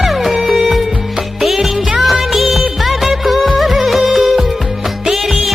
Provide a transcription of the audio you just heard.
தெரிஞ்சா நீ பதில் கூறு.